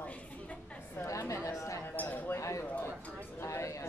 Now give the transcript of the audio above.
I'm in the same boat. I